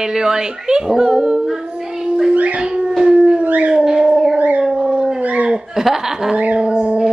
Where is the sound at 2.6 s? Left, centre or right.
Right.